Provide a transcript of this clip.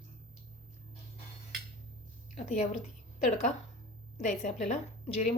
आता यावरती तडका द्यायचा आहे आपल्याला. जिरे.